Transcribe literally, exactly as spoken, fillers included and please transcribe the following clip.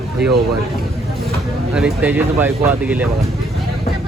हे उभा आहे. आणि त्याचीच बायको आत गेले बघा.